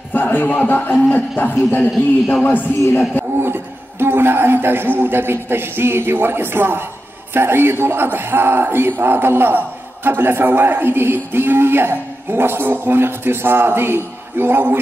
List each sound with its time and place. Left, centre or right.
0.1 s music: left
1.1 s a man's voice: left
3.3 s a man's voice: right